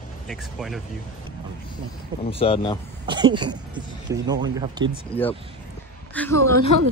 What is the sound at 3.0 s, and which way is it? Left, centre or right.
Speech, centre.